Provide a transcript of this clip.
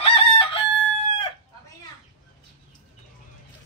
Bye na.